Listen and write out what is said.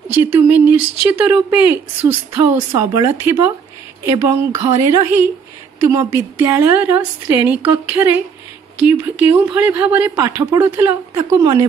ଯେ ତୁମେ ନିଶ୍ଚିତ ରୂପେ ସୁସ୍ଥ ଓ ସବଳ ଥିବ ଏବଂ ଘରେ ରହି ତୁମ ବିଦ୍ୟାଳୟର ଶ୍ରେଣୀ କକ୍ଷରେ କେଉଁଭଳି ଭାବରେ ପାଠ ପଢ଼ୁଥିଲ ତାକୁ ମନେ।